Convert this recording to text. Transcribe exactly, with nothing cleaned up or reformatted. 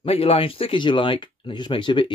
Make your lines thick as you like, and it just makes it a bit